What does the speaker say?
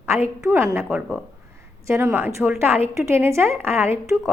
আরেকটু রান্না করব, যেন ঝোলটা আরেকটু টেনে যায় আর আরেকটু।